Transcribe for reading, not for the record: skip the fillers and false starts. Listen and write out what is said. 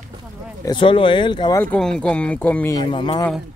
Es solo él, cabal, con mi mamá.